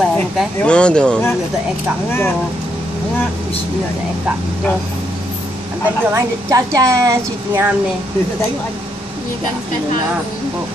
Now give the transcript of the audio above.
Bukan? Oh, tu. Dia tak ekak tu. Dia tak ekak tu. Sampai dia main caca situ nyame. Tengok. Ni kan. Nampak.